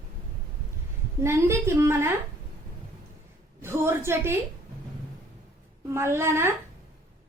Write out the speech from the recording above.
Nandi Timmana, Dhurjati, Mallana.